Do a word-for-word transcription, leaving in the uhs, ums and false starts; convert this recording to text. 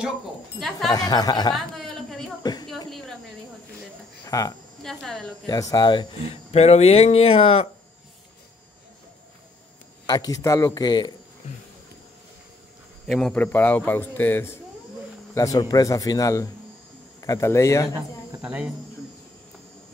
Ya sabe lo que va, no yo lo que dijo, Dios líbrame, dijo Chuleta. Ah, Ya sabe lo que ya sabe. Pero bien, hija, aquí está lo que hemos preparado para ustedes. La sorpresa final. Cataleya. Cataleya.